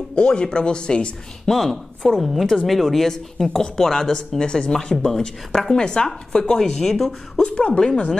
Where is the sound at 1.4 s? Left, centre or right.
Centre.